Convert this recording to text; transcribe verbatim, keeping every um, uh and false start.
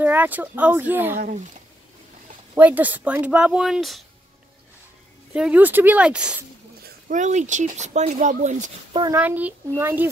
They're actually, oh yeah. Wait, the SpongeBob ones? There used to be like really cheap SpongeBob ones for ninety, ninety.